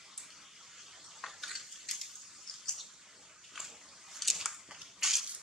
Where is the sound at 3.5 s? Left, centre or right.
Centre.